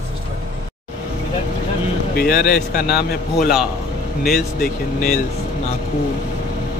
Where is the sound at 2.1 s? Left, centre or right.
Left.